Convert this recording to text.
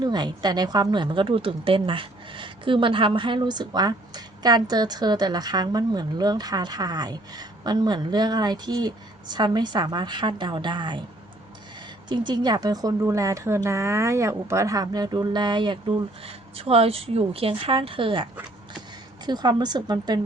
เหนื่อย แต่ในความเหนื่อยมันก็ดูตื่นเต้นนะ คือมันทำให้รู้สึกว่า การเจอเธอแต่ละครั้งมันเหมือนเรื่องท้าทาย มันเหมือนเรื่องอะไรที่ฉันไม่สามารถคาดเดาได้ จริงๆ อยากเป็นคนดูแลเธอนะ อยากอุปถัมภ์อยากดูแล อยากดูช่วยอยู่เคียงข้างเธออะคือความรู้สึกมันเป็น